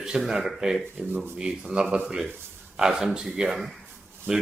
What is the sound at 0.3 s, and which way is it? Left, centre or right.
Speech, centre.